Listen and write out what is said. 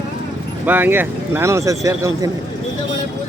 ಬಾ ಹಂಗೆ ನಾನು ಒಂದ್ಸತಿ ಸೇರ್ಕೊಂತೀನಿ.